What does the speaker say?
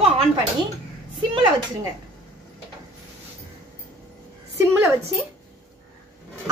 On பண்ணி சிம்மில் வச்சிருங்க. சிம்மில் வச்சு.